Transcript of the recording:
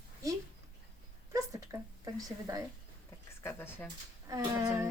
I plastyczkę, tak mi się wydaje. Tak, zgadza się. Bardzo mi